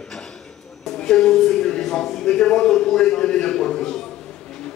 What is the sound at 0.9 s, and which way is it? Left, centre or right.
Speech, centre.